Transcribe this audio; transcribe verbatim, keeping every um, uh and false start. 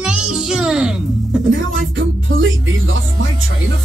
Now I've completely lost my train of